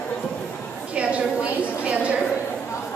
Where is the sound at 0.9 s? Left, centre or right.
Centre.